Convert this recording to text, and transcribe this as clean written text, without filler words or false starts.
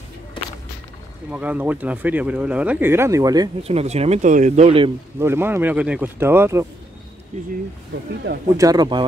Estamos acá dando vuelta en la feria, pero la verdad que es grande igual, ¿eh? Es un estacionamiento de doble mano, mirá que tiene cosita de barro. Sí, rojita. Mucha ropa.